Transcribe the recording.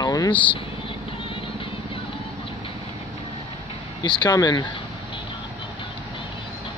He's coming.